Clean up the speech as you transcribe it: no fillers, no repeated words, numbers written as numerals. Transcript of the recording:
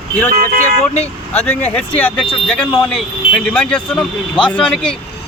ఈరోజు హెచ్సిఏ బోర్డుని, అదేవిధంగా హెచ్సిఏ అధ్యక్షుడు జగన్మోహన్ని మేము డిమాండ్ చేస్తున్నాం. వాస్తవానికి